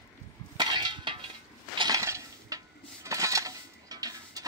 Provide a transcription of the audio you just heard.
(no speech)